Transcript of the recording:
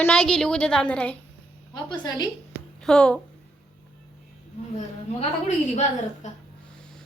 नाही गेली, उद्या जाणार आहे. वापस आली? हो. बरं, मग आता कुठे गेली, बाजारात का?